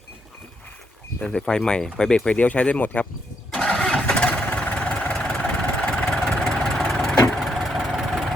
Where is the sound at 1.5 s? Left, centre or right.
Centre.